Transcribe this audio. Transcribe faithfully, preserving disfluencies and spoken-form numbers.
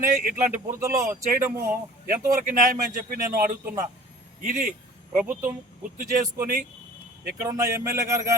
ఇట్లాంటి బురదలో చేయడము ఎంతవరకు న్యాయం అని చెప్పి నేను అడుగుతున్నా. ఇది ప్రభుత్వం గుర్తు చేసుకొని ఇక్కడున్న ఎమ్మెల్యే గారు కానీ.